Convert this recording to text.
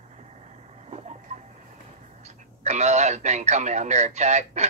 Kamala has been coming under attack.